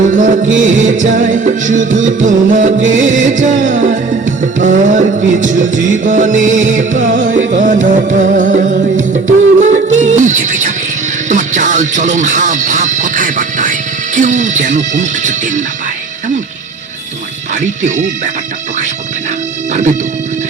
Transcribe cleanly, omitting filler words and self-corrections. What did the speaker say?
তোমাকে চাই, শুধু তোমাকে চাই, আর কিছু জীবনে পাই বা না পাই। চেপে যাবে তোমার চাল চলন, হাব ভাব, কথায় বার্তায় কেউ যেন কোনো কিছু টের না পায়। এমনকি তোমার বাড়িতেও ব্যাপারটা প্রকাশ করবে না। পারবে তো?